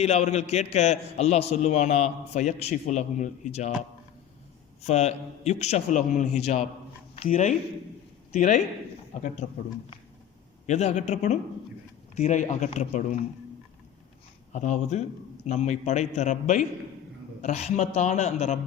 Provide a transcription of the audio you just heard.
அவர்கள் கேட்க அல்லாஹ் சொல்லுவானா, ஃபயக்ஷிஃபு லஹுமுல் ஹிஜாப், ஃபயுக்ஷஃபு லஹுமுல் ஹிஜாப், திரை அகற்றப்படும். எது அகற்றப்படும்? திரை அகற்றப்படும். அதாவது நம்மை படைத்த ரப்பை, ரஹ்மத்தான அந்த ரப்பை.